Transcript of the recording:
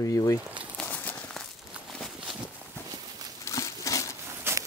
Муравьевой.